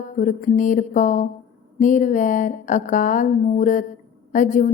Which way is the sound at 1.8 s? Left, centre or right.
Left.